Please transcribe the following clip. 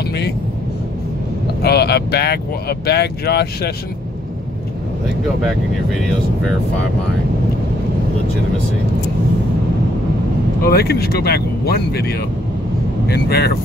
Me? A bag Josh session. They can go back in your videos and verify my legitimacy. Oh, they can just go back one video and verify.